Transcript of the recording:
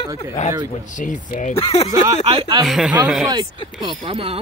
Okay, there we go. What she said. So I was like, Pope, I'm